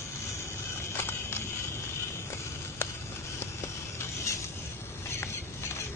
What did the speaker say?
(no speech)